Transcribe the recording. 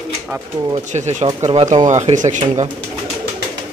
आपको अच्छे से शौक करवाता हूँ आखिरी सेक्शन का।